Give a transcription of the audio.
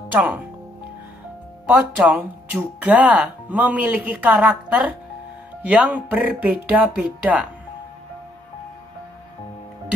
Pocong. Pocong juga memiliki karakter yang berbeda-beda.